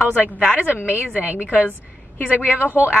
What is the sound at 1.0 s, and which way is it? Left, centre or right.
A woman's voice, right.